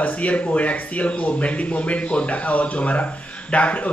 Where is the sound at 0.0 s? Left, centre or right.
Left.